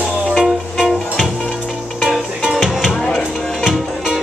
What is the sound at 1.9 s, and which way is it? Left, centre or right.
Music, centre.